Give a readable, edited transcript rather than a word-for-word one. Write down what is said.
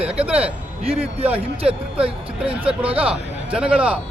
ಯಾಕೆಂದ್ರೆ ಈ ರೀತಿಯ ಹಿಂಸೆ, ಚಿತ್ರಹಿಂಸೆ ಕೊಡುವಾಗ ಜನಗಳ.